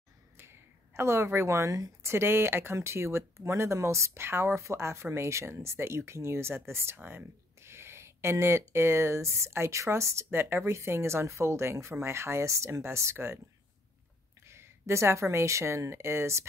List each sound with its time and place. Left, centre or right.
0.4 s a sound: right
2.1 s speech: right
14.5 s a woman's voice: right